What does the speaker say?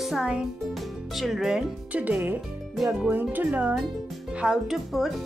Sign. Children, today we are going to learn how to put